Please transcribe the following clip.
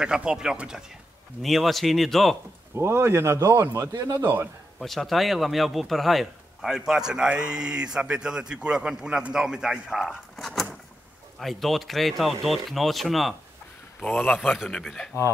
E ka po plakun që atje. Njeva që jeni do. Po, jena donë, më ti jena donë. Po që ata erdha me jau bu për hajrë. Hajr paçen, ai, sa betë edhe ty kur a kon puna të ndamit, ai ha. Ai do të krejta, o do të knaquna. Po, valla fërtë në bile. A.